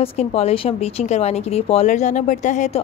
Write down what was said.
Skin polish या bleaching करवाने के लिए पार्लर जाना पड़ता है। तो।